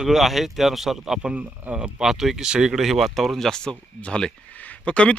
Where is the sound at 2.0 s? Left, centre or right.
Centre.